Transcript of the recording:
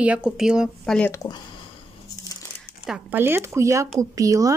Я купила палетку. Так, палетку я купила.